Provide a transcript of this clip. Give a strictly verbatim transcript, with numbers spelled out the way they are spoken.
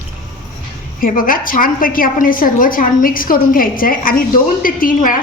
हे बघा, छानपैकी आपण हे सर्व छान मिक्स करून घ्यायचं आहे आणि दोन ते तीन वेळा.